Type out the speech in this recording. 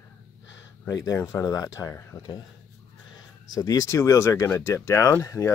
Right there in front of that tire, okay? So these two wheels are gonna dip down, and the